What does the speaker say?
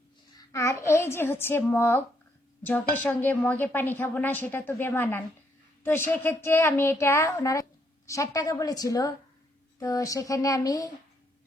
আর এই যে হচ্ছে মগ, জগের সঙ্গে মগে পানি খাবো না সেটা তো বেমানান। তো সেক্ষেত্রে আমি এটা ওনারা 60 টাকা বলেছিল, তো সেখানে আমি